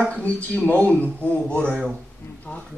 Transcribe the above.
આંખ મીચી મૌન હું ઊભો રહ્યો.